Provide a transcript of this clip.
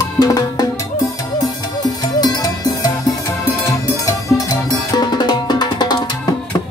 (no speech)